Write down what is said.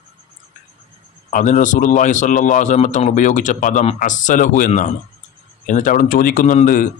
അതിന് റസൂലുള്ളാഹി സ്വല്ലല്ലാഹു അലൈഹി വസല്ലം തങ്ങൾ ഉപയോഗിച്ച പദം അസ്സലഹു എന്നാണ്. എന്നിട്ട് അവിടെ ചോദിക്കുന്നുണ്ട്,